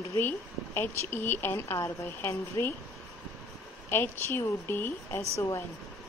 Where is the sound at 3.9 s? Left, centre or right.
Left.